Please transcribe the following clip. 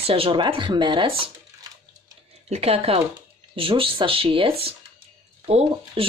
نحتاجو 4 الخمارات، الكاكاو 2 ساشيات و.